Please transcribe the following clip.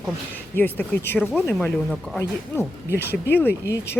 Є ось такий червоний малюнок, а є, ну, більше білий і червоний.